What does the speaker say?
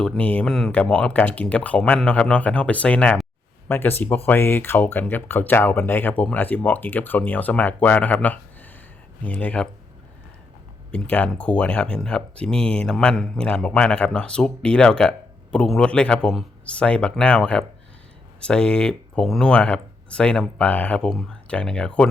สูตรนี้มันก็เหมาะกับการกินกับข้าวมันเนาะครับเนาะ คันเราไปใส่น้ำ มันก็สิบ่ค่อยเข้ากันกับข้าวจ้าวปานใดครับผม มันอาจสิเหมาะกินกับข้าวเหนียวซะมากกว่าเนาะครับเนาะ นี่เลยครับ เป็นการคั่วนะครับ เห็นครับ สิมีน้ำมัน มีน้ำออกมานะครับเนาะ สุกดีแล้วก็ปรุงรสเลยครับผม ใส่บักนาวครับ ใส่ผงนัวครับ ใส่น้ำปลาครับผม จากนั้นก็คน